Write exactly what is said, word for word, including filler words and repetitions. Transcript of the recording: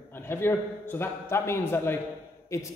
and heavier. So that, that means that like it's